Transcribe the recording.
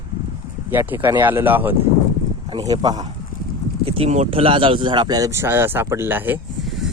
या ठिकाणी आलेलो आहोत आणि हे पहा, किती मोठं लाजाळूचं झाड आपल्याला सापडलेलं आहे.